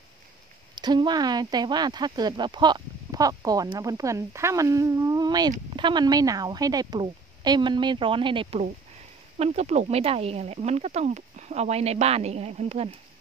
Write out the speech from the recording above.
ถึงว่าแต่ว่าถ้าเกิดว่าเพาะก่อนนะเพื่อนๆถ้ามันไม่หนาวให้ได้ปลูก เอ้ยมันไม่ร้อนให้ได้ปลูก มันก็ปลูกไม่ได้อีกแหละมันก็ต้องเอาไว้ในบ้านอีกแหละเพื่อนๆ